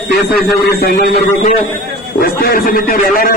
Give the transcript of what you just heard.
PSI ಅವರಿಗೆ ಸನ್ಮಾನ ಮಾಡಬೇಕು. ಉಸ್ತುವಾರಿ ಸಮಿತಿಯವರು ಎಲ್ಲರೂ.